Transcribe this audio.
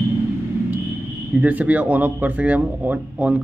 इधर से भी ऑन ऑफ कर सकते हैं हम, ऑन।